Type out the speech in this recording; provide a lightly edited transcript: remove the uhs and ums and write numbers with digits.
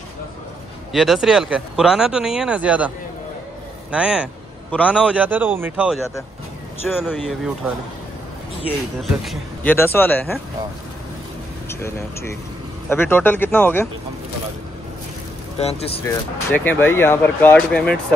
ये 10 रियाल का है। पुराना तो नहीं है ना ज़्यादा? नहीं है, पुराना हो जाता है तो वो मीठा हो जाता है। चलो ये भी उठा लें, ये इधर रखें। ये 10 वाला है, हैं? हाँ। चलें ठीक। अभी टोटल कितना हो गया? 35 रियाल। देखें भाई यहाँ पर कार्ड पेमेंट।